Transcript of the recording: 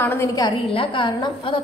ആണെന്ന് എനിക്കറിയില്ല, കാരണം അത്.